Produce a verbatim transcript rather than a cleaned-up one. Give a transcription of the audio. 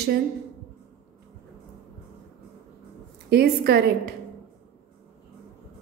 Is correct.